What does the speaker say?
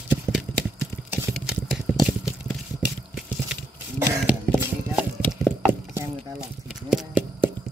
Xem người ta lọc thịt nhá.